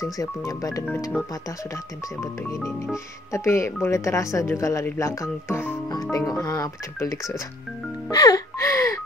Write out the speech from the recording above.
Saya punya badan macam mau patah sudah time saya buat begini ni. Tapi boleh terasa juga lah di belakang tu. Tengok, ha, macam pelik sudah.